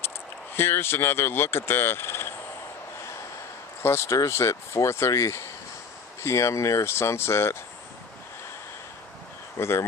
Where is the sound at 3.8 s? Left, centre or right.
Left.